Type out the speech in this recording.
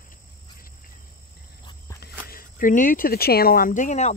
If you're new to the channel, I'm digging out